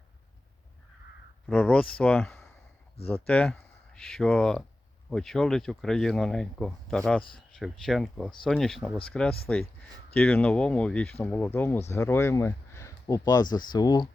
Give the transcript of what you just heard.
Пророцтва за те, що очолить Україну неньку Тарас Шевченко, сонячно воскреслий, тілі новому, вічно молодому, з героями УПА ЗСУ.